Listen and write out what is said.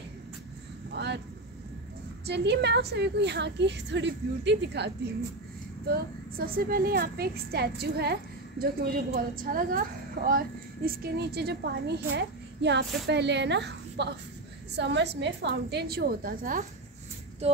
और चलिए मैं आप सभी को यहाँ की थोड़ी ब्यूटी दिखाती हूँ। तो सबसे पहले यहाँ पे एक स्टैचू है जो कि मुझे बहुत अच्छा लगा। और इसके नीचे जो पानी है, यहाँ पे पहले है ना समर्स में फाउंटेन शो होता था। तो।